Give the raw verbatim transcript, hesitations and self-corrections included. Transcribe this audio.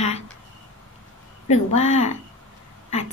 หรือว่า อาจ